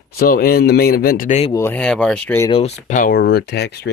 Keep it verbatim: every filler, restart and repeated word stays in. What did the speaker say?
So in the main event today, we'll have our Stratos Power Attack Stratos.